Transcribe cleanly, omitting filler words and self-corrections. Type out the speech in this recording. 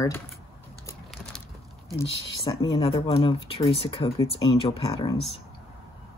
And she sent me another one of Teresa Kogut's angel patterns.